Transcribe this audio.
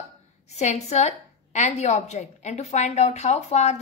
sensor and the object, and to find out how far